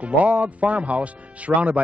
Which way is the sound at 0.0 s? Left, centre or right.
Right.